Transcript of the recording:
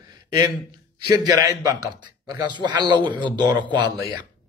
In shir jaraa'id baan qabtay, markaas wax alla wuxuu doono ku hadlaya.